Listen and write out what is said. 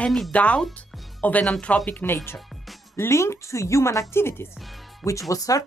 Any doubt of an anthropic nature linked to human activities, which was